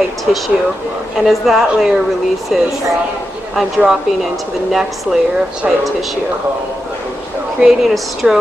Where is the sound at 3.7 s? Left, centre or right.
Centre.